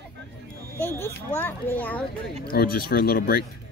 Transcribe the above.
They just want me out. Oh, just for a little break?